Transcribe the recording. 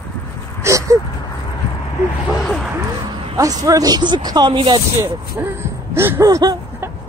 I swear they used to call me that shit.